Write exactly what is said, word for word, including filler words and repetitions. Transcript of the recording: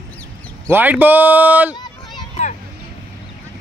White ball.